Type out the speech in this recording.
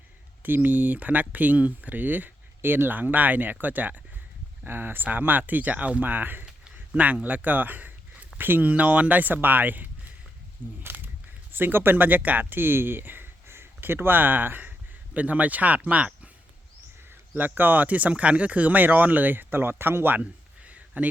ที่มีพนักพิงหรือเอนหลังได้เนี่ยก็จะ สามารถที่จะเอามา นั่งแล้วก็ พิงนอนได้สบาย ซึ่งก็เป็นบรรยากาศที่ คิดว่า เป็นธรรมชาติมาก แล้วก็ที่สำคัญก็คือไม่ร้อนเลยตลอดทั้งวัน อันนี้